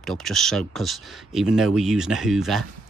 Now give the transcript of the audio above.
Up just so, because even though we're using a Hoover,